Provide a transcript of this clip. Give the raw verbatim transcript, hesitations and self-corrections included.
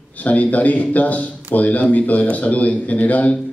Sanitaristas o del ámbito de la salud en general.